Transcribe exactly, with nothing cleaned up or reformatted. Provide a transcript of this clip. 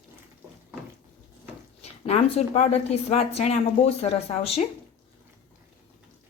આમચૂર પાવડરથી સ્વાદ ચણામાં બહુ સરસ આવશે.